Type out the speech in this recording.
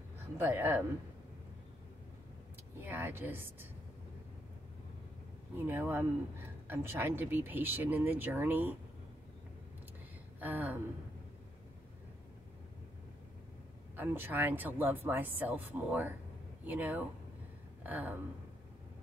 But, yeah, I just, you know, I'm trying to be patient in the journey. I'm trying to love myself more, you know.